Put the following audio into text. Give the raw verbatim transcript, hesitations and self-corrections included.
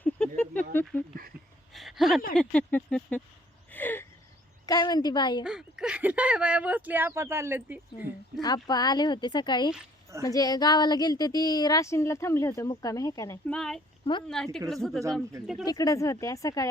काय म्हणती बाई? नाही बाया, बसली, आपा चालले ती. आप्पा आले होते सकाळी, म्हणजे गावाला गेलते ती, राशीनला थांबले होते मुक्कामी, हे का नाही? नाही. नाही, तिकडच होतं जामखेड. तिकडच होते सकाळी.